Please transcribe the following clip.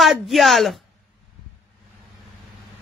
Bad gyal.